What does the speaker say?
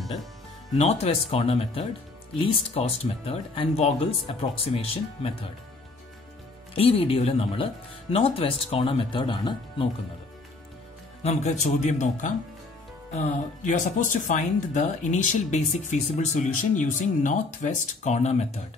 North west corner method, least cost method and Vogel's approximation method. ഈ വീഡിയോയിൽ നമ്മൾ north west corner method ആണ് നോക്കുന്നത്. നമുക്ക് ചോദ്യം നോക്കാം. You are supposed to find the initial basic feasible solution using north west corner method.